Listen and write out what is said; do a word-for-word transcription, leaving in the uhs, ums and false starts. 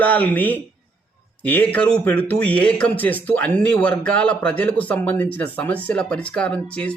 కులాల్ని ఏకరువు పెడుతూ, ఏకం చేస్తూ, అన్ని వర్గాల ప్రజలకు సంబంధించిన సమస్యల పరిష్కారం చేస్తూ.